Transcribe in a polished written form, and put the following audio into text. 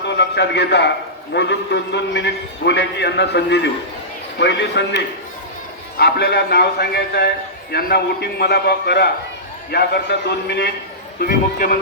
तो लक्षात घेता मोजून 2-2 मिनिट बोलायची यांना संधी देऊ. पहिली संधी, आपल्याला नाव सांगायचं आहे, यांना वोटिंग मला करा याकरता 2 मिनिट तुम्ही मुख्यमंत्री.